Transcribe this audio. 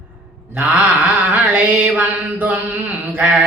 நாளை வந்துங்க.